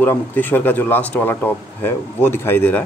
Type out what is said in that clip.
पूरा मुक्तेश्वर का जो लास्ट वाला टॉप है वो दिखाई दे रहा है।